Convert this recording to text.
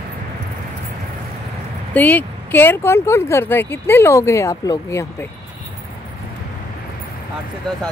तो ये केयर कौन कौन करता है? कितने लोग हैं आप लोग यहाँ पे? 8 से 10।